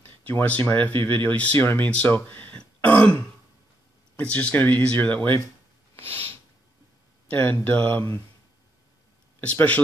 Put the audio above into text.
Do you want to see my FE video? You see what I mean? So it's just going to be easier that way. And especially.